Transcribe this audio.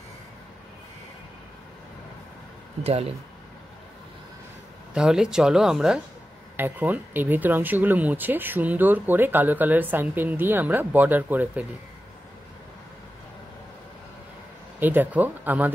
ডালিম। তাহলে চলো আমরা এখন এই ভেতর অংশগুলো মুছে সুন্দর করে কালো কালারের সাইন পেন দিয়ে আমরা বর্ডার করে ফেলি। এই দেখো আমাদের।